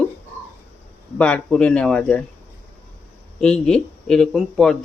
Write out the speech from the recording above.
বার করে নেওয়া যায়। এই যে এরকম।